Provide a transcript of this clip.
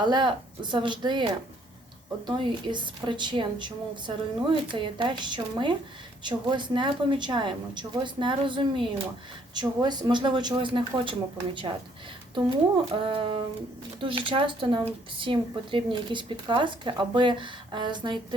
Але завжди одною із причин, чому все руйнується, є те, що ми чогось не помічаємо, чогось не розуміємо, чогось, можливо, чогось не хочемо помічати. Тому дуже часто нам всім потрібні якісь підказки, аби знайти.